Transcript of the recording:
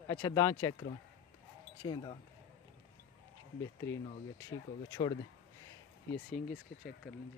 अच्छा, दांत चेक करो। 6 दांत। बेहतरीन हो गया, ठीक हो गया, छोड़ दें। ये सींग इसके चेक कर लीजिए।